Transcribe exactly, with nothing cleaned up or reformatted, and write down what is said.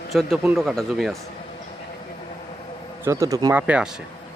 চোদ্দো পনেরো কাঠা জমি আছে, যতটুকু মাপে আসে।